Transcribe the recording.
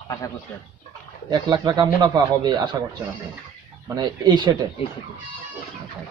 আশা করছি আর কি। 1 লাখ টাকা মুনাফা হবে আশা করছেন আপনি, মানে এই সেটে? এই সেটে। আচ্ছা।